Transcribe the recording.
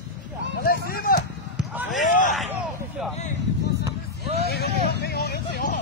Lá em cima!